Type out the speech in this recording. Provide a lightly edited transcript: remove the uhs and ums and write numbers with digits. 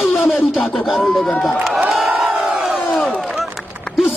अमेरिकाको कारणले गर्दा।